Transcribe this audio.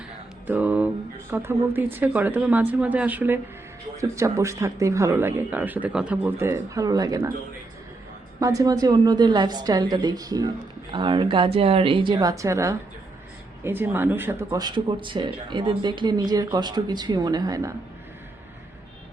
তো কথা বলতে ইচ্ছে করে, তবে মাঝে মাঝে আসলে চুপচাপ বসে থাকতেই ভালো লাগে, কারোর সাথে কথা বলতে ভালো লাগে না। মাঝে মাঝে অন্যদের লাইফস্টাইলটা দেখি। আর গাজার এই যে বাচ্চারা, এই যে মানুষ এত কষ্ট করছে, এদের দেখলে নিজের কষ্ট কিছুই মনে হয় না।